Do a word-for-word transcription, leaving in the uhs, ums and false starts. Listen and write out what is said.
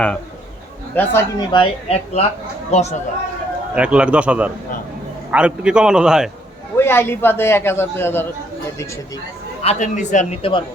হ্যাঁ। বেচা কিনি ভাই এক লাখ দশ হাজার। এক লাখ দশ হাজার। হ্যাঁ। আর একটু কি কমানো যায়? ওই আইলি পাতে এক হাজার দুই হাজার এদিক সেদিক, আটের নিচে আর নিতে পারবো।